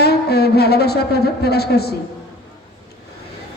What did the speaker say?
ও ভালোবাসা প্রকাশ করছি।